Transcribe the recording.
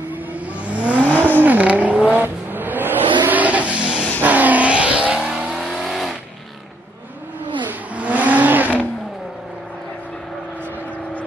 (no speech)